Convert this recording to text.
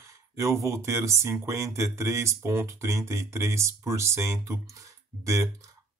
Eu vou ter 53,33% de